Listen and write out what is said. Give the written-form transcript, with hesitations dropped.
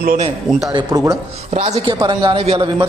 లోనే ఉంటారు ఎప్పుడు కూడా. రాజకీయ పరంగానే వీళ్ళ విమర్శ.